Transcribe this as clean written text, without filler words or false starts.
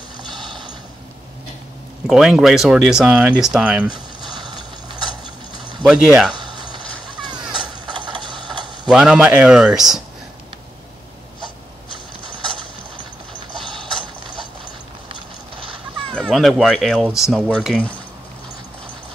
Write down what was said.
Going Graysword design this time. But yeah. One of my errors. I wonder why L is not working.